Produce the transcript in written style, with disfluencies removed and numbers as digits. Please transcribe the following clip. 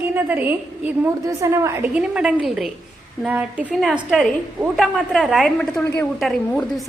ಏನದ ರೀ, ಈಗ 3 ದಿವಸ ನಾವು ಅಡುಗೆನೇ ಮಾಡಂಗಿಲ್ಲ ರೀ. ನಾ ಟಿಫಿನ್ ಅಷ್ಟೇ ರೀ. ಊಟ ಮಾತ್ರ ರಾಯರ ಮಠದೊಳಗೆ ಊಟ ರೀ 3 ದಿವಸ.